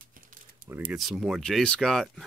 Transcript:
We're going to get some more J. Scott.